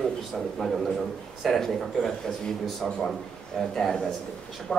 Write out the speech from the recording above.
Fókusz, amit nagyon-nagyon szeretnék a következő időszakban tervezni. És akkor